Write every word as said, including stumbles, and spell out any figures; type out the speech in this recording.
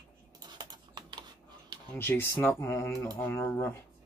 Donc j'ai snap mon, on.